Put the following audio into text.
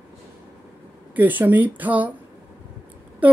के समीप था। तब।